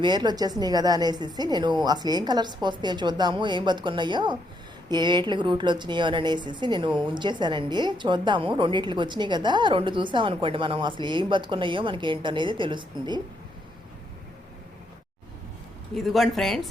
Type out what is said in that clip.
వేర్లు వచ్చేసినాయి కదా అనేసి నేను అసలు ఏం కలర్స్ పోస్తాయో చూద్దాము, ఏం బతుకున్నాయో, ఏ వేట్లకి రూట్లు వచ్చినాయో అని అనేసి నేను ఉంచేసానండి. చూద్దాము, రెండిట్లకి వచ్చినాయి కదా, రెండు చూసామనుకోండి మనం అసలు ఏం బతుకున్నాయో మనకి ఏంటనేది తెలుస్తుంది. ఇదిగోండి ఫ్రెండ్స్.